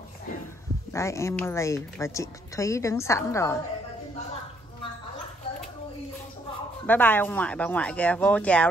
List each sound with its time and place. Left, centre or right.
0.9 s speech: centre
6.9 s speech: centre